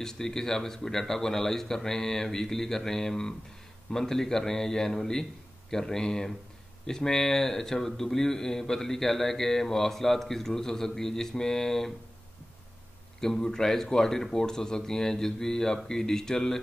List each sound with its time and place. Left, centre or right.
0.0 s speech: centre
13.2 s speech: centre